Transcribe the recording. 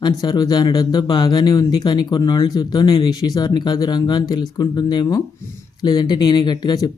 అని సరోజ అనడంతో బాగానే ఉంది, కానీ కొన్నాళ్ళు చూద్దాం, నేను రిషి సార్ని కాదు రంగా అని తెలుసుకుంటుందేమో, లేదంటే నేనే గట్టిగా చెప్తాను.